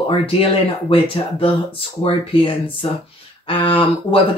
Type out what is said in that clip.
Are dealing with the Scorpions. Whoever.